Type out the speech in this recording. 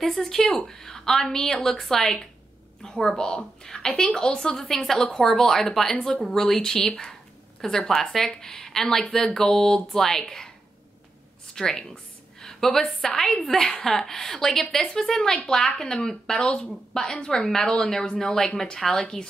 This is cute. On me, it looks like horrible. I think also the things that look horrible are the buttons look really cheap because they're plastic, and like the gold like strings. But besides that, like if this was in like black and the buttons were metal and there was no like metallic-y